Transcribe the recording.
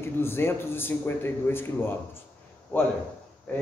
252 quilômetros. Olha,